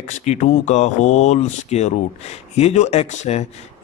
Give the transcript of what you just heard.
X की 2 का whole square root. ये जो x है।